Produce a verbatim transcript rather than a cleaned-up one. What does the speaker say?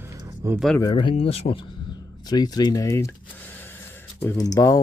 We have a bit of everything in this one. three three nine. We've embalmed.